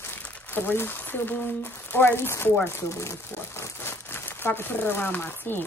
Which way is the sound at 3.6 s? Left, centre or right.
Left.